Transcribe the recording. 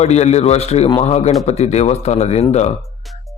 ಅಡಿಯಲ್ಲಿರುವ ಶ್ರೀ ಮಹಾಗಣಪತಿ ದೇವಸ್ಥಾನದಿಂದ.